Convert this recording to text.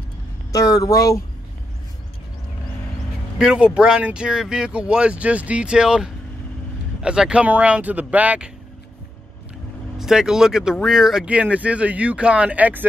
Third row. Beautiful brown interior vehicle was just detailed. As I come around to the back, let's take a look at the rear. Again, this is a Yukon XL.